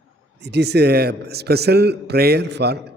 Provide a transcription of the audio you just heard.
It is a special prayer for